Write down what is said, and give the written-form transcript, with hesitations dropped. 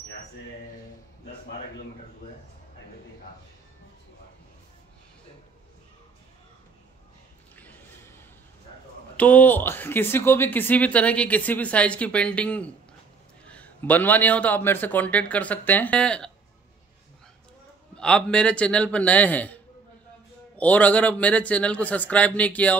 यहाँ से 10-12 किलोमीटर दूर है, हाईवे पे। तो किसी को भी किसी भी तरह की किसी भी साइज की पेंटिंग बनवानी हो तो आप मेरे से कांटेक्ट कर सकते हैं। आप मेरे चैनल पर नए हैं और अगर आप मेरे चैनल को सब्सक्राइब नहीं किया।